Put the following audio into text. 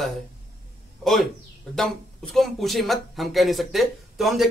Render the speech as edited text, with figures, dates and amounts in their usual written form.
है। ओए एकदम उसको हम पूछे मत, हम कह नहीं सकते। तो हम।